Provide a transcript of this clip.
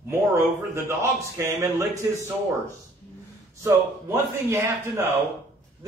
Moreover, the dogs came and licked his sores. So one thing you have to know,